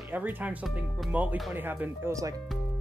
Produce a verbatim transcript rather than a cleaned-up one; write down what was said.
Every time something remotely funny happened, it was like,